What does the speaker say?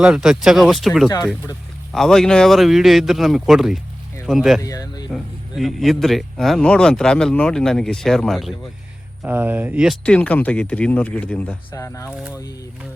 Touch ಆಗೋವಷ್ಟು ಬಿಡುತ್ತೆ. ಬಿಡುತ್ತೆ. ಆವಾಗಿನ ಯಾವಾರ ವಿಡಿಯೋ ಇದ್ರೆ ನಮಗೆ ಕೊಡ್ರಿ ಒಂದೇ. ಇದ್ರೆ ನೋಡುವಂತ್ರ, ಆಮೇಲೆ ನೋಡಿ ನನಗೆ ಶೇರ್ ಮಾಡಿರಿ. ಎಷ್ಟು ಇನ್ಕಮ್ ತೆಗಿತೀರಿ 200 ಗಿಡದಿಂದ? ನಾವು ಈ.